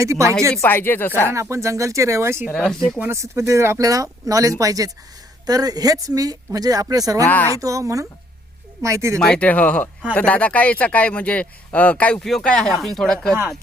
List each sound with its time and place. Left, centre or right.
0.0 s speech: right
0.7 s speech: left
1.3 s speech: right
2.6 s speech: centre
3.1 s speech: right
7.3 s speech: left
7.6 s speech: right
9.1 s speech: centre
12.2 s speech: centre